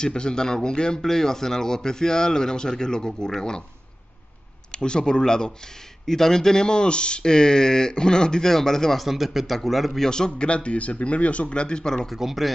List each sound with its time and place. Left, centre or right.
0.0 s speech: centre
4.6 s speech: left
8.9 s speech: centre
10.0 s speech: centre
10.5 s speech: left
12.2 s speech: centre